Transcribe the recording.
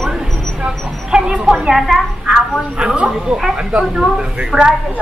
캘리포니아산 아몬드, 패스트푸드, 브라질.